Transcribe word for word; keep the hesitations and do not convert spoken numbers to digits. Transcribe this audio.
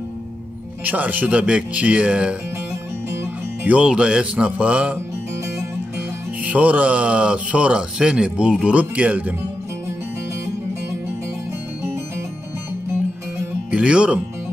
Çarşıda bekçiye, yolda esnafa, sora sora seni buldurup geldim. Biliyorum.